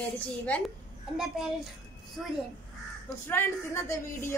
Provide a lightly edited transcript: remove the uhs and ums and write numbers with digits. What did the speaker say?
പേര് ജീവൻ. എന്റെ പേര് സൂര്യൻ. ഫ്രണ്ട്സ്, ഇന്നത്തെ വീഡിയോ.